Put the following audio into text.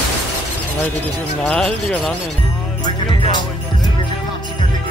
아이들이 지금 난리가 나네. 공연도 하고 있는데.